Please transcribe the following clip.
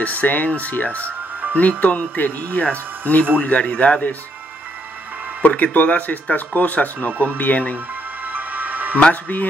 Concupiscencias, ni tonterías, ni vulgaridades, porque todas estas cosas no convienen. Más bien,